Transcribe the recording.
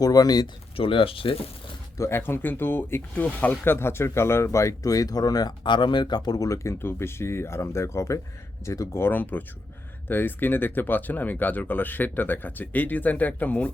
কোরবানি ঈদ চলে আসছে, তো এখন কিন্তু একটু হালকা ধাঁচের কালার বা একটু এই ধরনের আরামের কাপড়গুলো কিন্তু বেশি আরামদায়ক হবে, যেহেতু গরম প্রচুর। তো স্ক্রিনে দেখতে পাচ্ছেন আমি গাজর কালার শেডটা দেখাচ্ছি। এই ডিজাইনটা একটা মূল